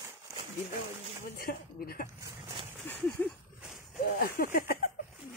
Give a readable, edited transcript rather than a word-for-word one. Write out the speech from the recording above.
Bida, bida, bida.